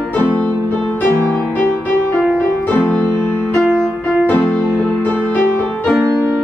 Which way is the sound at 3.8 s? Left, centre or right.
Centre.